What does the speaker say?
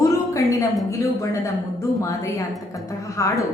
ಮೂರು ಕಣ್ಣಿನ ಮುಗಿಲು ಬಣ್ಣದ ಮುದ್ದು ಮಾದಯ್ಯ ಅಂತಕ್ಕಂತಹ ಹಾಡು.